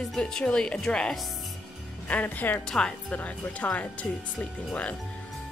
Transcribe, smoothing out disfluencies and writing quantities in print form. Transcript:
It's literally a dress and a pair of tights that I've retired to sleeping wear.